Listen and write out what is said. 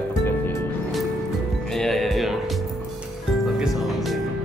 Iya. Podcast apa sih?